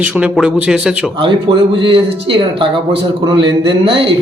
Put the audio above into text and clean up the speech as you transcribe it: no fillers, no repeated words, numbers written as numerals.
শুনে পড়ে বুঝে এসেছো? আমি পড়ে বুঝে এসেছি, এখানে টাকা পয়সার কোনো লেনদেন নাই।